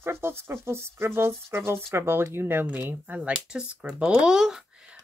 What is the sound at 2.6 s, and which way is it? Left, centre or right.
Speech, right.